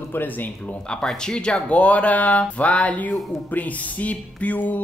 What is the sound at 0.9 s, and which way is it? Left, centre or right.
Speech, centre.